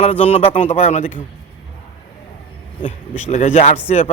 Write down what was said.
জন্য ব্যথা মতো পায় না দেখো। বেশ লাগে যে RCF।